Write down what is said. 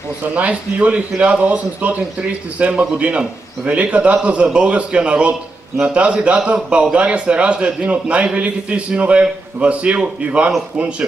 18 юли 1837 година. Велика дата за българския народ. На тази дата в България се ражда един от най-великите й синове, Васил Иванов Кунчев.